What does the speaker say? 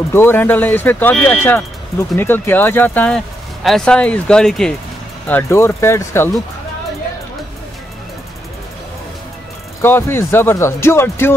Door handle है, इसमें काफ़ी अच्छा लुक निकल के आ जाता है। ऐसा है इस गाड़ी के डोर पैड्स का लुक काफ़ी ज़बरदस्त। Dual tune.